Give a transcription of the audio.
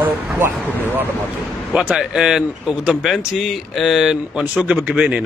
Waa xukumay, waa dhammaatay. Waa tahay. Ugu dambeyntii waan soo gebagabeynayna.